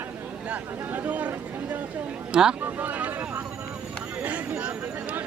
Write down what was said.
Ha?